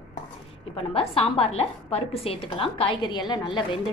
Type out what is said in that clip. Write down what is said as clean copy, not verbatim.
இப்போ நம்ம சாம்பாரில் பருப்பு சேர்த்துக்கலாம். காய்கறி எல்லாம் நல்லா வெந்து.